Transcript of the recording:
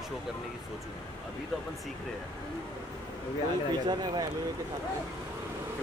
Show करने की सोचूंगा। अभी तो अपन सीख रहे हैं। कोई फीचर है भाई एमिवे के साथ?